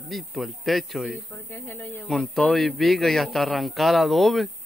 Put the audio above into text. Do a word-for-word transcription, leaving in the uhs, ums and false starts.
El techo y Sí, porque se lo llevó con todo y viga y hasta arrancar adobe.